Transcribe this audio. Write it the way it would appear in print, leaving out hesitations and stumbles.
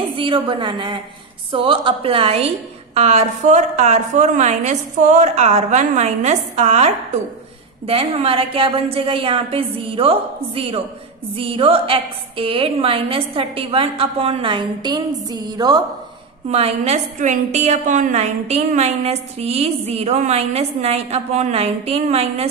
Zero बनाना है। So apply R4 R4 minus 4 R1 minus R2। Then हमारा क्या बन जाएगा यहाँ पे 0 0 0 x 8 minus 31 upon 19 0 minus 20 upon 19 minus 3 0 minus 9 upon 19 minus।